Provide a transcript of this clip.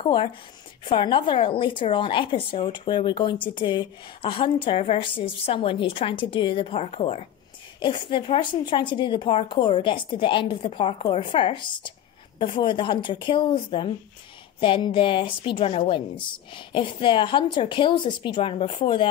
Parkour for another later on episode where we're going to do a hunter versus someone who's trying to do the parkour. If the person trying to do the parkour gets to the end of the parkour first, before the hunter kills them, then the speedrunner wins. If the hunter kills the speedrunner before the